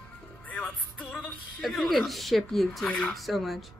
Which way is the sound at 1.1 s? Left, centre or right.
Centre.